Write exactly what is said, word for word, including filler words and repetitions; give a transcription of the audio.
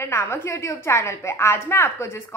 नामक YouTube channel पे। आज मैं आपको जिस